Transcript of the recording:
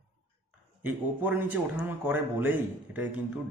এই ওপর নিচে ওঠানামা করে বলেই এটাকে কিন্তু